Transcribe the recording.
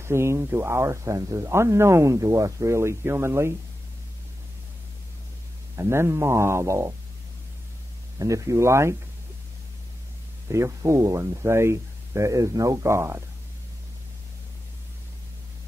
Unseen to our senses, unknown to us really humanly, and then marvel. And if you like, be a fool and say, there is no God.